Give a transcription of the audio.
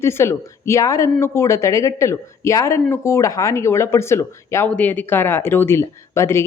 ನಿಯಂತ್ರಿಸಲು, ಯಾರನ್ನು ಕೂಡ ತಡೆಗಟ್ಟಲು, ಯಾರನ್ನು ಕೂಡ ಹಾನಿಗೆ ಒಳಪಡಿಸಲು ಯಾವುದೇ ಅಧಿಕಾರ ಇರುವುದಿಲ್ಲ. ಬದಲಿಗೆ.